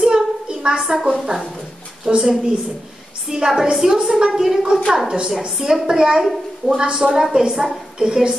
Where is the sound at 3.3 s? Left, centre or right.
Centre.